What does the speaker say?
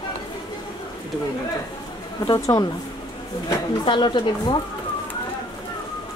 এটা হচ্ছে ওড়না। সালোয়ারটা দেখবো।